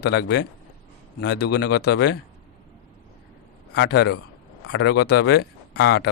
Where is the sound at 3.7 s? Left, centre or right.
Left.